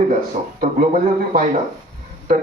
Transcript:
असतो. तर ग्लोबली जर तुम्ही पाहिलं तर.